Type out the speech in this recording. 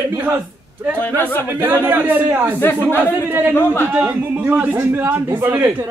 Mubaze. Birere yanjye. Mubaze Birere niwe ujya. Mubaze imihanda. Umva Birere.